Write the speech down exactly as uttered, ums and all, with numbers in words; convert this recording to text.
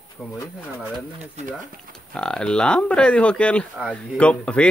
Como dicen, al haber necesidad. Ah, el hambre, dijo aquel. Allí.